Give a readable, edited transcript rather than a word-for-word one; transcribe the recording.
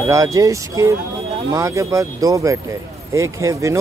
राजेश के माँ के पास दो बेटे, एक है विनोद।